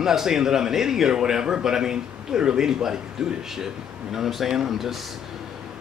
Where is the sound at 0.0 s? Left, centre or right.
Centre.